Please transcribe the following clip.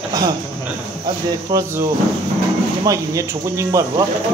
དེ་ཁོ་རང་ཚོ་ཉི་མ་གི་ངའི་གྲོགས་པོ་རྙིང་པ་རེད་བ།